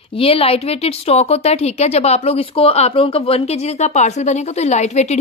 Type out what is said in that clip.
ये light weighted stock होता है, ठीक है। जब आप लोग इसको, आप लोगों का 1 kg का पार्सल बनेगा तो लाइट वेटेड।